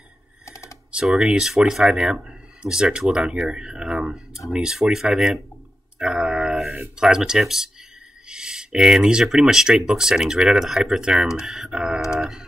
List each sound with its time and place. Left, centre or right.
0.5 s computer keyboard: left
0.9 s speech: centre